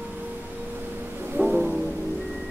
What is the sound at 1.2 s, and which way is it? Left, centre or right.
Music, right.